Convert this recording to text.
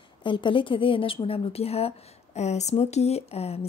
ال palette هذيا نجمو نعملو بيها smoky.